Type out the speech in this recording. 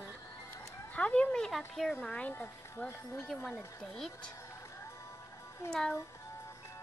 Have you made up your mind of who you want to date? No.